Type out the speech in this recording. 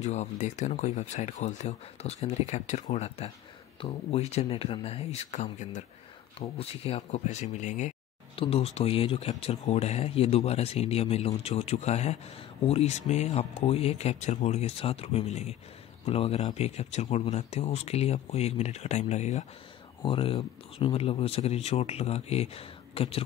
जो आप देखते हो ना, कोई वेबसाइट खोलते हो तो उसके अंदर एक कैप्चर कोड आता है, तो वही जनरेट करना है इस काम के अंदर, तो उसी के आपको पैसे मिलेंगे। तो दोस्तों ये जो कैप्चर कोड है ये दोबारा से इंडिया में लॉन्च हो चुका है और इसमें आपको एक कैप्चर कोड के 7 रुपये मिलेंगे। मतलब अगर आप एक कैप्चर कोड बनाते हो उसके लिए आपको 1 मिनट का टाइम लगेगा और उसमें मतलब स्क्रीनशॉट लगा के कैप्चर।